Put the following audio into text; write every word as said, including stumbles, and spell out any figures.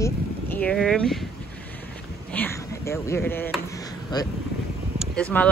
You heard me? Damn, that weird ass. But it's my life.